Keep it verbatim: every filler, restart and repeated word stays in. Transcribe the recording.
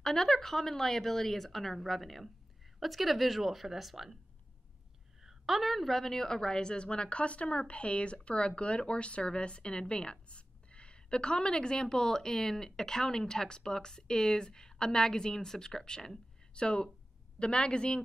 Another common liability is unearned revenue. Let's get a visual for this one. Unearned revenue arises when a customer pays for a good or service in advance. The common example in accounting textbooks is a magazine subscription. So the magazine